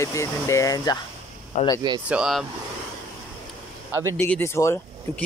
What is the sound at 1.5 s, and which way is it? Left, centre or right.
Speech, left.